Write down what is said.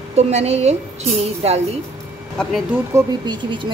तो मैंने ये चीनी डाल दी। अपने दूध को भी बीच बीच में।